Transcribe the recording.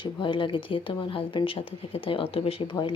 ভয় লাগে, যেহেতু আমার হাজব্যান্ড সাথে থাকে তাই অত বেশি ভয়।